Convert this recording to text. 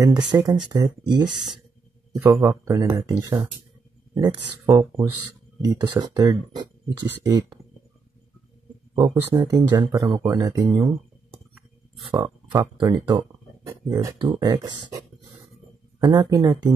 Then the second step is, ipa-factor na natin siya. Let's focus dito sa third, which is 8. Focus natin dyan para makuha natin yung factor nito. We have 2x. Hanapin natin.